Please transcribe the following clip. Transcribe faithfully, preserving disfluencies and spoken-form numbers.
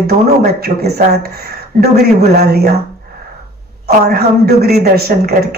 दोनों बच्चों के साथ डुगरी बुला लिया और हम डुगरी दर्शन करके।